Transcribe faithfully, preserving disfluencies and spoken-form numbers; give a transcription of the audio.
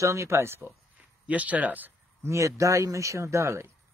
Szanowni Państwo, jeszcze raz, nie dajmy się dalej.